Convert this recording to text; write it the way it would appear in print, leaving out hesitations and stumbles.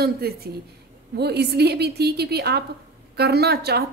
थी, वो इसलिए भी थी क्योंकि आप करना चाहते।